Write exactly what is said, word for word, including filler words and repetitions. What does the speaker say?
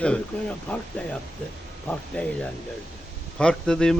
Evet. Çocuklara park da yaptı. Parkta eğlendirdi. Park dediğimiz.